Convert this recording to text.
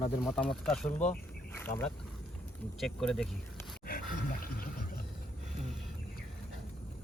আপনাদের মতামতটা শুনবো, তো আমরা চেক করে দেখি।